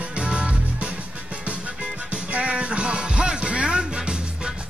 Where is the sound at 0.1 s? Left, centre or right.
Right.